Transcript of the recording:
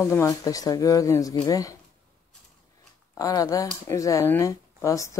Aldım arkadaşlar, gördüğünüz gibi. Arada üzerine bastı.